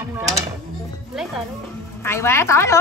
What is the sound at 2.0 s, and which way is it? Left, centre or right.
Speech, centre.